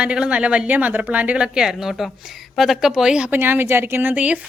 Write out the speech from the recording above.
പ്ലാന്റുകൾ നല്ല വലിയ മദർ പ്ലാന്റുകളൊക്കെ ആയിരുന്നു കേട്ടോ. അപ്പോൾ അതൊക്കെ പോയി. അപ്പോൾ ഞാൻ വിചാരിക്കുന്നത് ഈ